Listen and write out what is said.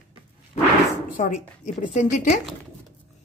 Sorry, இப்படி செஞ்சுட்டு.